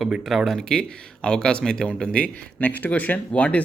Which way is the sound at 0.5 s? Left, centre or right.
Centre.